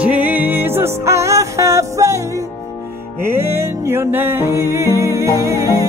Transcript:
Jesus, I have faith in your name.